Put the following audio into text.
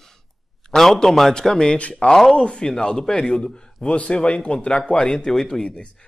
Automaticamente, ao final do período, você vai encontrar 48 itens.